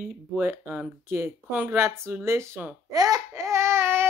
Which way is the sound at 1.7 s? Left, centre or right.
Right.